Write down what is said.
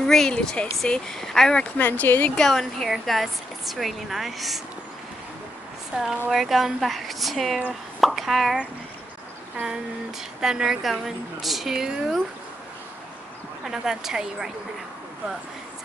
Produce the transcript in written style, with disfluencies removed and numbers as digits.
Really tasty. I recommend you to go in here, guys. It's really nice. So we're going back to the car and then we're going to, I'm not going to tell you right now, but.